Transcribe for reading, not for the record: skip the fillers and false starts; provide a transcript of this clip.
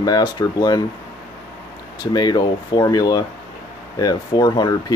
Masterblend tomato formula at 400